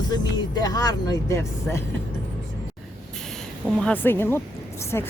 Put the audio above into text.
Розумію, де гарно йде все. У магазині, ну, все.